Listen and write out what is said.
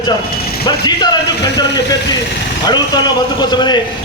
మరి జీతాలు ఎందుకు పెంచాలని చెప్పేసి అడుగుతున్నాం. అందుకోసమనే.